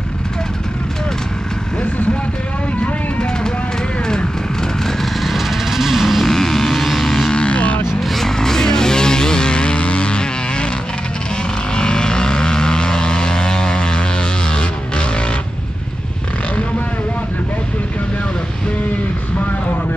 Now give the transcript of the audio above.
This is what they only dreamed of right here. And no matter what, they're both going to come down with a big smile on their